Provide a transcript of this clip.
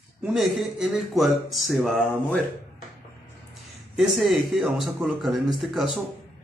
Un eje en el cual se va a mover. Ese eje vamos a colocar en este caso.